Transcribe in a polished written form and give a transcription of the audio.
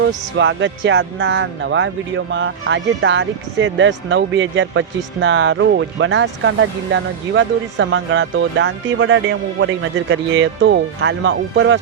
સ્વાગત છે આજના નવા વિડીયોમાં. આજે તારીખ છે 10/9/2025ના રોજ બનાસકાંઠા જિલ્લાનો જીવાદોરી સમાન ગણાતો દાંતીવાડા ડેમ ઉપર એક નજર કરીએ તો હાલમાં ઉપરવાસ.